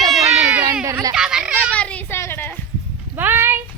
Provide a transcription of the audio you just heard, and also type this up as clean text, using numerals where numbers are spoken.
நினைக்கிறான்னு தெரியல. பாய்.